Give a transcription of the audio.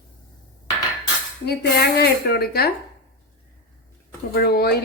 ഇനി തേങ്ങ ഇട്ട് കൊടുക്കാം. അപ്പോൾ ഓയിൽ.